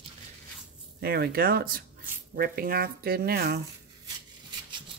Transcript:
There we go. It's ripping off good now.